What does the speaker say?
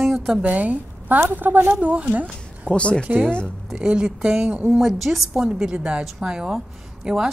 Também para o trabalhador, né? Com Porque certeza. Ele tem uma disponibilidade maior. Eu acho.